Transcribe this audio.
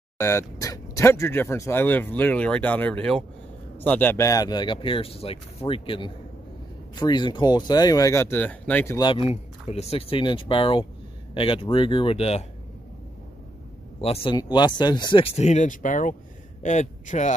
Temperature difference. I live literally right down over the hill. It's not that bad. Like up here, it's just like freaking freezing cold. So anyway, I got the 1911 with a 16-inch barrel. And I got the Ruger with the less than 16-inch barrel. And